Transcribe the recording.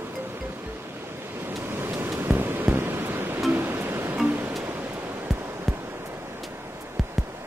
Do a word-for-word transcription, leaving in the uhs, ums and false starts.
(no speech)